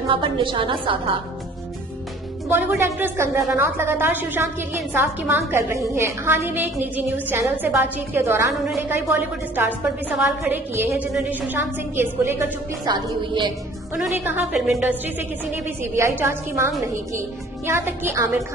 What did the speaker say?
पर निशाना साधा। बॉलीवुड एक्ट्रेस कंगना रनौत लगातार सुशांत के लिए इंसाफ की मांग कर रही हैं। हाल ही में एक निजी न्यूज चैनल से बातचीत के दौरान उन्होंने कई बॉलीवुड स्टार्स पर भी सवाल खड़े किए हैं, जिन्होंने सुशांत सिंह केस को लेकर चुप्पी साधी हुई है। उन्होंने कहा, फिल्म इंडस्ट्री से किसी ने भी सीबीआई जांच की मांग नहीं की, यहां तक कि आमिर।